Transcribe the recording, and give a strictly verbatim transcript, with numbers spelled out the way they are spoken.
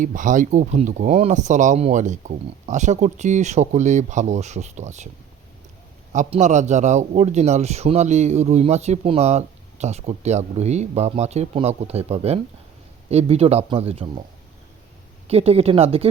ভাই ও বন্ধুগণ, আসসালামু আলাইকুম। আশা করছি সকলে ভালো ও সুস্থ আছেন। আপনারা যারা অরিজিনাল সোনালি রুই মাছের পোনা চাষ করতে আগ্রহী বা মাছের পোনা কোথায় পাবেন, এই ভিডিওটা আপনাদের জন্য। কেটে কেটে না দেখে।